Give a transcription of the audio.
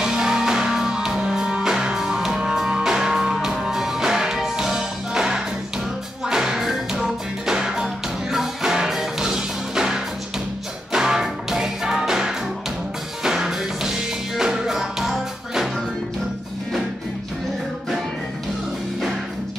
Somebody somewhere told me that you want you. They say you're a heartbreaker, you just can't be chill.